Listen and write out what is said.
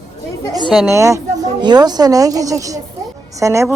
Seneye. Yo, seneye giyecek. Seneye bu.